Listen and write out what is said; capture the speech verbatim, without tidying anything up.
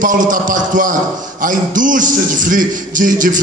Paulo está pactuado. A indústria de, fri, de, de